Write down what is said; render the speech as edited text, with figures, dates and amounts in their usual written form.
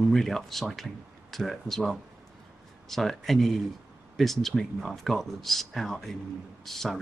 I'm really up for cycling to it as well. So any business meeting that I've got that's out in Surrey.